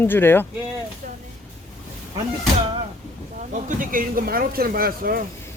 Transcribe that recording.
한 줄에요? 예. 안 비싸. 엊그저께 이런 거 15,000원 받았어.